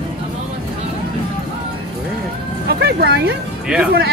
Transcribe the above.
Okay, Brian. Yeah. Just want to